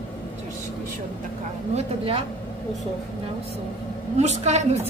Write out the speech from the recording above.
Чашечка еще одна такая. Но это для усов. Для усов. Мужская, но